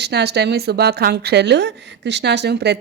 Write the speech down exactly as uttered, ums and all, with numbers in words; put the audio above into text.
కృష్ణాష్టమి శుభాకాంక్షలు. కృష్ణాష్టమి. ప్రతి.